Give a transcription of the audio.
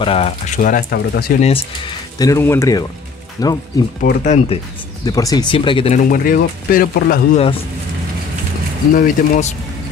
Para ayudar a esta brotación es tener un buen riego, ¿no? Importante, de por sí siempre hay que tener un buen riego, pero por las dudas no evitemos.